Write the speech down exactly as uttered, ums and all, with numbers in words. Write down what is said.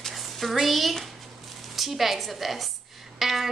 Three tea bags of this. And